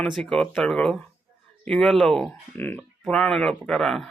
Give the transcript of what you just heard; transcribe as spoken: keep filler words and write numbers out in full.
ಮಾನಸಿಕ ಒತ್ತಡಗಳು ಇವೆಲ್ಲವು ಪುರಾಣಗಳ ಪ್ರಕಾರ.